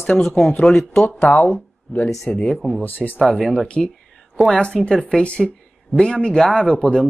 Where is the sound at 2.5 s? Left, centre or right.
Centre.